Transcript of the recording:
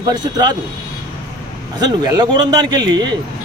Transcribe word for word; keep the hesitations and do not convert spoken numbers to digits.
పరిస్థితి రాదు. అసలు నువ్వు వెళ్ళకూడని దానికి వెళ్ళి.